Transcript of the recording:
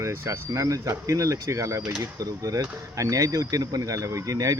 शासनानं जातीनं लक्ष घालायला पाहिजे खरोखरच आणि न्यायदेवतेनं पण घालायला पाहिजे. न्याय.